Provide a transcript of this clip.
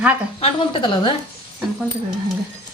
ಹಾಕ. ಅಂಟ್ಕೊಂಡ್ಬಿಟ್ಟೈತಲ್ಲ ಅದು. ಅನ್ಕೊಂತ ಹಂಗೆ.